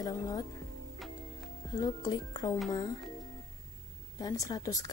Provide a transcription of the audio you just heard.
Download, lalu klik chroma dan 100.